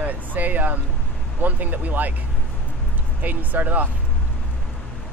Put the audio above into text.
Say one thing that we like. Hayden, you start it off.